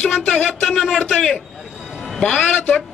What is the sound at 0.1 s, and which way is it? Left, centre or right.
Speech, centre.